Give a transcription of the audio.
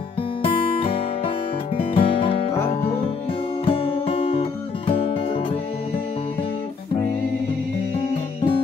I hope you to be free.